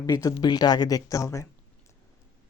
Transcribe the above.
বিদ্যুৎ বিলটা আগে দেখতে হবে।